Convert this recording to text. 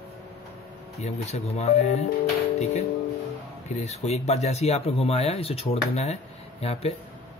ये हम इसे घुमा रहे हैं, ठीक है। फिर इसको एक बार जैसे ही आपने घुमाया इसे छोड़ देना है यहाँ पे।